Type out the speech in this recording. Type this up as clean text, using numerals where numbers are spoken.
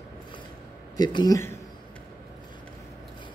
15.